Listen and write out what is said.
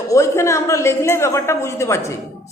ওইখানে আমরা লিখলে ব্যাপারটা বুঝতে পারছি।